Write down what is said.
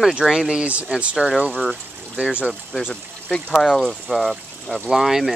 I'm going to drain these and start over. There's a big pile of lime.